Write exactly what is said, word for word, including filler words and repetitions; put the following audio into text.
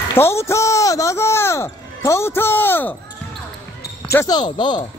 더 붙어! 나가! 더 붙어! 됐어, 넣어.